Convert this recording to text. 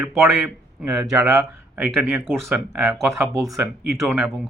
এরপরে যারা এটা নিয়ে করছেন, কথা বলছেন, ইটন এবং